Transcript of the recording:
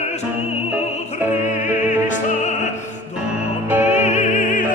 Jesu Christe, Domine.